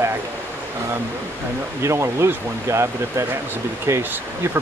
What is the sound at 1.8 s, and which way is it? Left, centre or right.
Speech, right.